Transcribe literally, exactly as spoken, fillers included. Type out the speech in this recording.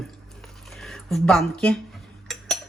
В банки.